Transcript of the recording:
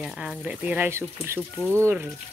Ya, anggrek tirai subur-subur.